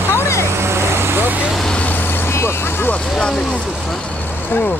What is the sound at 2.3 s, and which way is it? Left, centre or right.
Vehicle, left.